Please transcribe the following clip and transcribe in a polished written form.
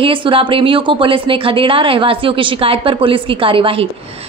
सुरा प्रेमियों को पुलिस ने खदेड़ा, रहवासियों की शिकायत पर पुलिस की कार्यवाही।